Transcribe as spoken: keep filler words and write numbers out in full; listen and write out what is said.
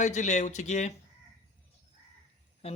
കഴിച്ചില്ലേ ഉച്ചയ്ക്ക്?